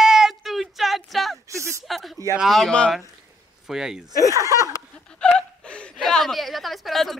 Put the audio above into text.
Tu, tchá, tchá, tu, tchá. E a pior foi a Isa. Calma. Já tava esperando.